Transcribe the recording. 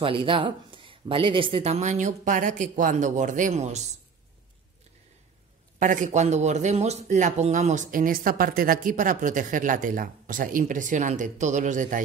Casualidad, ¿vale? De este tamaño para que cuando bordemos la pongamos en esta parte de aquí para proteger la tela. O sea, impresionante todos los detalles.